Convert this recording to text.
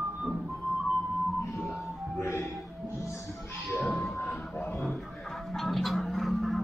Ready to scoop a shell and body.